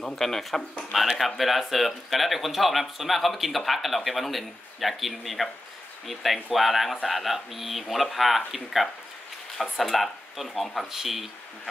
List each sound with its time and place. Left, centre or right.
0.0 s speech: centre